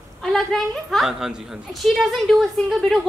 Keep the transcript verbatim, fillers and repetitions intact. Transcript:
अलग रहेंगे? हाँ? हाँ हाँ जी हाँ जी। And she doesn't do a single bit of